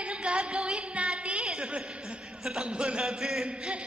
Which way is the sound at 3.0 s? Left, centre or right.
Centre.